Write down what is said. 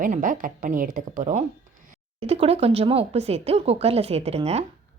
நம்ம கட் பண்ணி எடுத்துக்க போகிறோம். இது கூட கொஞ்சமாக உப்பு சேர்த்து ஒரு குக்கரில் சேர்த்துடுங்க.